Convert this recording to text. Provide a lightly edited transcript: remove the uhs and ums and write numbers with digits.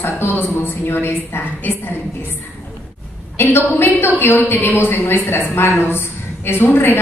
A todos, Monseñor, esta riqueza. El documento que hoy tenemos en nuestras manos es un regalo.